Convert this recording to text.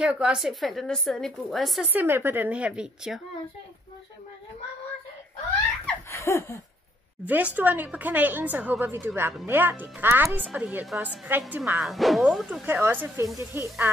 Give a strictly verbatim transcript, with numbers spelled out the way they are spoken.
Kan jo godt se, at forældrene sidder i buret, så se med på den her video. Må jeg se, må jeg se, må jeg se, må jeg se. Hvis du er ny på kanalen, så håber vi, du vil abonnere. Det er gratis, og det hjælper os rigtig meget. Og du kan også finde dit helt eget.